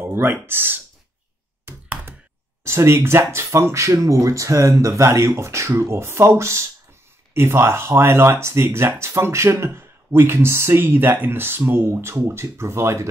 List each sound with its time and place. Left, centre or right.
0.0 s speech: right
1.7 s computer keyboard: right
2.6 s speech: right